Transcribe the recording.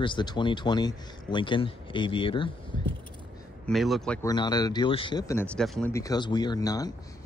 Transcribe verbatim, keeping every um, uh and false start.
Here's the twenty twenty Lincoln Aviator. May look like we're not at a dealership, and it's definitely because we are not.